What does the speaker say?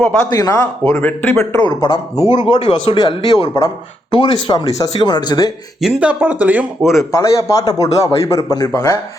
இப்போ பார்த்தீங்கன்னா ஒரு வெற்றி பெற்ற ஒரு படம், 100 கோடி வசூலி அள்ளிய ஒரு படம், டூரிஸ்ட் ஃபேமிலி சசிகுமார் நடிச்சது. இந்த படத்துலையும் ஒரு பழைய பாட்டை போட்டு தான் வைபர் பண்ணியிருப்பாங்க.